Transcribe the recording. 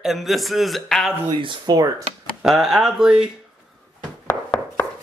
And this is Adley's fort. Adley.